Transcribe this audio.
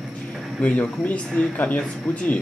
Мы идем к миссии «Конец пути».